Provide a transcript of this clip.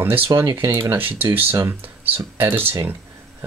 On this one you can even actually do some editing.